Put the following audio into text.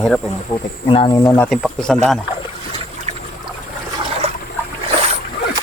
Hirap eh, putik. Inaanino natin pakto sandaan.